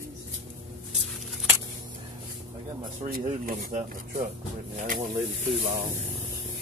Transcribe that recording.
I got my three hoodlums out in the truck with me. I didn't want to leave it too long.